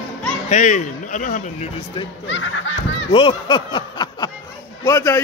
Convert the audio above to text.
Hey, no, I don't have a noodle stick. Whoa. What are